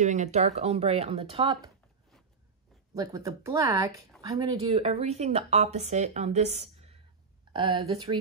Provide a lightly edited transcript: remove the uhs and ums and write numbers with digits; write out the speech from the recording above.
Doing a dark ombre on the top, like with the black, I'm gonna do everything the opposite on this, the three.